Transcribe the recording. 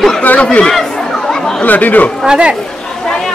പ്രത്യേക ഫീല് അല്ലേ ടിനു? അതെ.